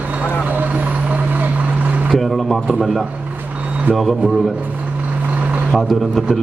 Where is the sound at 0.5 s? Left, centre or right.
Right.